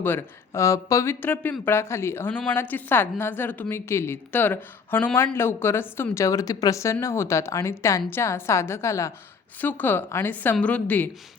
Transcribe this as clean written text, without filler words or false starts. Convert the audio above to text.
पवित्र पिंपळाखाली हनुमानाची साधना जर तुम्ही केली तर हनुमान लवकरच तुमच्यावरती प्रसन्न होतात आणि त्यांच्या साधकाला सुख आणि समृद्धी.